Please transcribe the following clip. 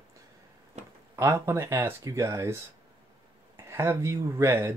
I want to ask you guys, have you read